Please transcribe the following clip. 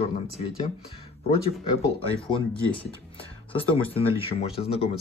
Черном цвете против Apple iPhone 10. Со стоимостью наличия можете ознакомиться.